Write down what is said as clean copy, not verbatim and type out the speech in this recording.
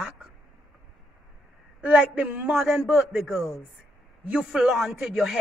Like the modern birthday girls, you flaunted your head.